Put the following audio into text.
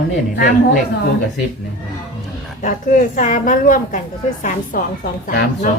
นี่เลขปูกระซิบนี่ ก็คือซามาร่วมกันก็คือ3223 32 เนาะ